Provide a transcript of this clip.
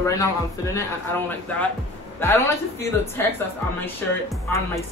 Right now I'm feeling it and I don't like that. I don't like to feel the text that's on my shirt on my